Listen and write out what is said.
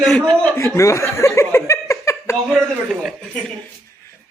నువ్వు. నువ్వు పెట్టుకో.